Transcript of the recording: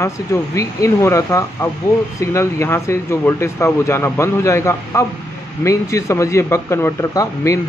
से जो V इन हो रहा था, अब वो सिग्नल यहाँ से जो वोल्टेज था वो जाना बंद हो जाएगा। अब मेन चीज़ समझिए, बक कन्वर्टर का मेन।